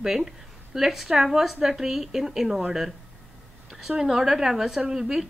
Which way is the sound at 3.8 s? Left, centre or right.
Centre.